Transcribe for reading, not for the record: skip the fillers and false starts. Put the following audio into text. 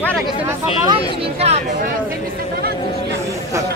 Guarda che se mi sto davanti mi incazzo, se mi sta davanti mi incazzo.